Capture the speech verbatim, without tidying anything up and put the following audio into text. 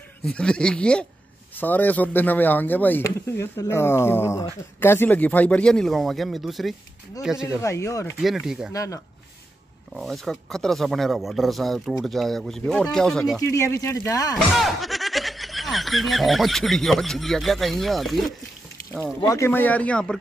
ये देखिए सारे सौदे नवे आएंगे भाई। हाँ, कैसी लगी फाइबर? ये नहीं लगाऊंगा क्या मैं दूसरी? कैसी कर भाई? और ये नहीं ठीक है ना ना, इसका खतरा सा बने रहा, डर सा टूट जाए या कुछ भी। और क्या हो सका? चिड़िया भी चढ़ जा। हाँ, चिड़िया चिड़िया क्या कहीं आती। वाकई में यार यहाँ पर।